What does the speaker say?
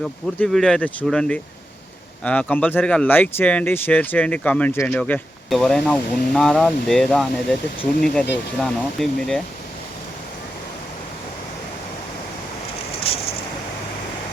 పూర్తి వీడియో అయితే చూడండి. కంపల్సరీగా లైక్ చేయండి, షేర్ చేయండి, కామెంట్ చేయండి. ఓకే, ఎవరైనా ఉన్నారా లేదా అనేది అయితే చూడనీకైతే వచ్చినాను. మీరే.